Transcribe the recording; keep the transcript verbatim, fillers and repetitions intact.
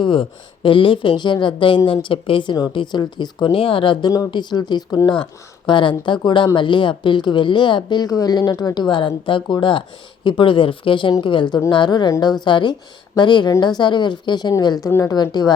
వెళ్ళి పెన్షన్ రద్దు అయిందని చెప్పేసి నోటీసులు తీసుకొని, ఆ రద్దు నోటీసులు తీసుకున్న వారంతా కూడా మళ్ళీ అప్పీల్కి వెళ్ళి, అప్పీల్కి వెళ్ళినటువంటి వారంతా కూడా ఇప్పుడు వెరిఫికేషన్కి వెళ్తున్నారు రెండవసారి. మరి రెండవసారి వెరిఫికేషన్ వెళ్తున్నటువంటి.